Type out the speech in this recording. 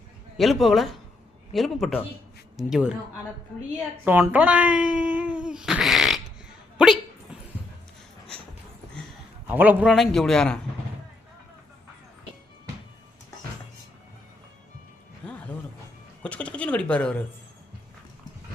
எழுப்பு அவளை, எழுப்பப்பட்டோம். இங்கே வரு. புளிய. டொன் டொடாய். புடி. அவ்வளோ புறானா இங்கே முடியாரா? அது ஒரு கொச்சு கொச்சு கொச்சுன்னு கடிப்பார் அவர்.